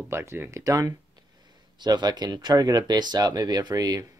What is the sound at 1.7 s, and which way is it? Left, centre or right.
Speech, right.